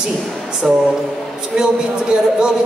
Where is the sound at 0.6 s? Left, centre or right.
Centre.